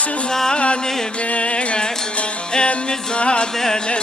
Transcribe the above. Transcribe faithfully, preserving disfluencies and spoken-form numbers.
Zalime Emmizadele.